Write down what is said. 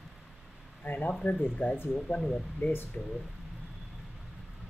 And after this guys, you open your Play Store.